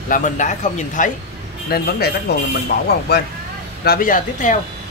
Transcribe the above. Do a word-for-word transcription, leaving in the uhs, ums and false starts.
Là mình đã không nhìn thấy, nên vấn đề tắt nguồn là mình bỏ qua một bên. Rồi bây giờ tiếp theo.